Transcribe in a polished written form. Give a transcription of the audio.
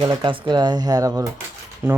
কাজ করে হ্যাঁ আবার।